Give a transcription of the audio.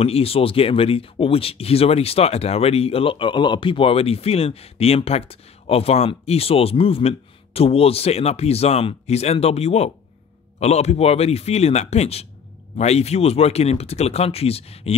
When Esau's getting ready, well, which he's already started already, a lot of people are already feeling the impact of Esau's movement towards setting up his NWO. A lot of people are already feeling that pinch, right? If you was working in particular countries and you